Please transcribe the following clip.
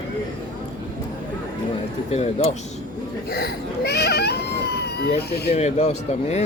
No, este tiene dos. Y este tiene dos también.